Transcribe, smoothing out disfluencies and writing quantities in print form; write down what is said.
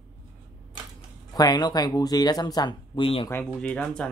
Khoan nó khoan Fuji đá sấm xanh, nguyên nhà khoan Fuji đá sấm xanh.